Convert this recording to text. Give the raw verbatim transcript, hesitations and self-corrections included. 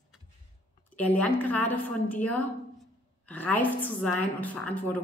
Er lernt gerade von dir, reif zu sein und Verantwortung